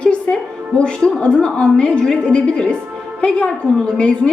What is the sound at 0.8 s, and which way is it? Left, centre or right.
A woman's voice, centre.